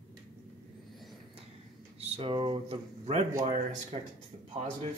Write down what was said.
So the red wire is connected to the positive.